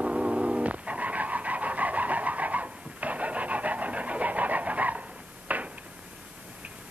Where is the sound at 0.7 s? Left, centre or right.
Right.